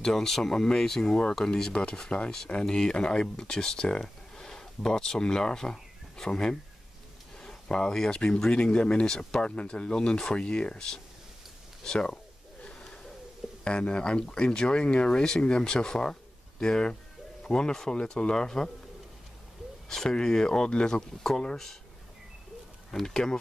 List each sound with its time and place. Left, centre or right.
0.0 s speech: centre
1.4 s speech: left
7.3 s a sound: centre
8.8 s speech: left
9.6 s speech: left
13.7 s speech: left
19.9 s speech: centre
22.8 s speech: centre